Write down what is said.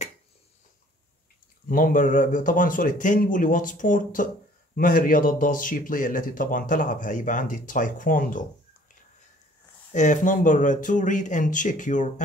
Number طبعا السؤال الثاني بيقول لي what sport، ما هي الرياضة، does she play، التي طبعا تلعبها؟ يبقى عندي تايكوندو. في number 2، read and check your.